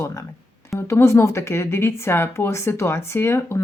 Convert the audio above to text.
Тому знов таки дивіться по ситуації. У